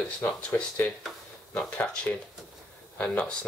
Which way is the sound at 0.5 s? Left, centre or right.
Left.